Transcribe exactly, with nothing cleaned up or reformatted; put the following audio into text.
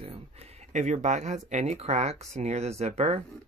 If your bag has any cracks near the zipper,